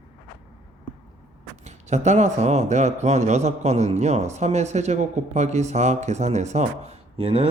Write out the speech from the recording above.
자, 따라서 내가 구한 6건은요, 3의 세제곱 곱하기 4 계산해서 얘는